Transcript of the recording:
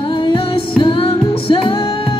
爱上谁？